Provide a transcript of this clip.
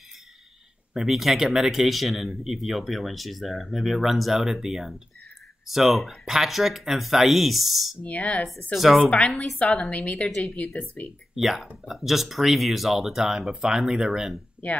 Maybe you can't get medication in Ethiopia when she's there. Maybe it runs out at the end. So Patrick and Thaïs. Yes. So we finally saw them. They made their debut this week. Yeah. Just previews all the time, but finally they're in. Yeah.